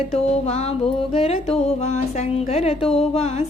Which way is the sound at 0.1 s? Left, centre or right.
Left.